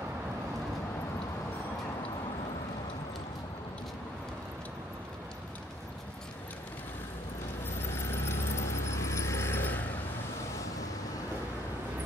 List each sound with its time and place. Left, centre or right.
7.6 s keys jangling: left